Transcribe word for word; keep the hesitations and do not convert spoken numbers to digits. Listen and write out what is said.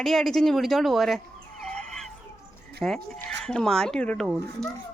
അടി അടിച്ചിഞ്ഞ് പിടിച്ചോണ്ട് പോരെ. ഏ, മാറ്റി ഇട്ടിട്ട് പോകുന്നു.